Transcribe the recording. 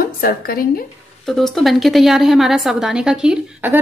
सर्व करेंगे। तो दोस्तों बनके तैयार है हमारा साबूदाने का खीर। अगर